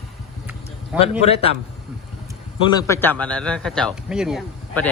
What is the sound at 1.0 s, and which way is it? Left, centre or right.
Speech, left.